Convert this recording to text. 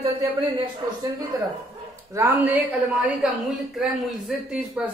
चलते अपने next question की तरफ। राम ने एक अलमारी का मूल्य क्रय मूल्य से 30%